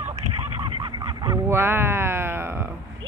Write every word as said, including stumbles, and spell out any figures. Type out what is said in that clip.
Wow.